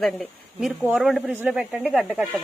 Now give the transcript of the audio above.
మీరు కూర వండి ఫ్రిడ్జ్ లో పెట్టండి, గడ్డ కట్టదు.